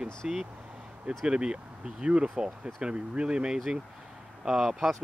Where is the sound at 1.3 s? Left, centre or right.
Right.